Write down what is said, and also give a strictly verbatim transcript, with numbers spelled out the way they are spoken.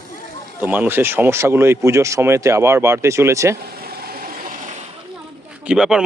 তো মানুষের সমস্যাগুলো এই পুজোর সময়তে আবার বাড়তে চলেছে। কি ব্যাপার?